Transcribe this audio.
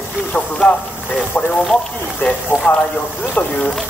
神職がこれを用いてお祓いをするという。